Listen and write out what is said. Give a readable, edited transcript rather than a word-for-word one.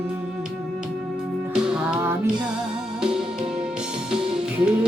함이라.